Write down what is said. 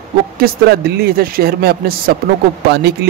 वो किस तरह दिल्ली जैसे शहर में अपने सपनों को पाने के लिए।